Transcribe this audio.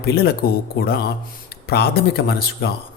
పిల్లలకు కూడా ప్రాథమిక మనసుగా.